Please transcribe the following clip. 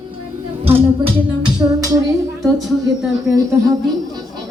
আল্লাহ পাকের নাম স্মরণ করে তৎসঙ্গে তার প্রেরিত হাবিব।